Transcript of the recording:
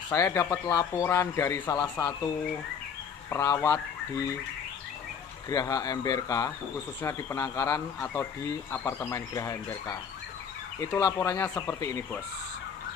Saya dapat laporan dari salah satu perawat di Graha MBRK, khususnya di penangkaran atau di apartemen Graha MBRK. Itu laporannya seperti ini, bos.